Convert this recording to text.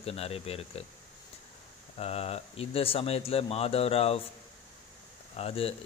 நிறைய பேருக்கு. இந்த சமயத்தில் மாதவராவ் அது.